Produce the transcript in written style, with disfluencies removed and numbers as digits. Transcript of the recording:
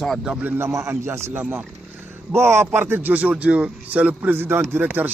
Dabilenama ambiance lama. Bon, à partir d'aujourd'hui, c'est le président directeur.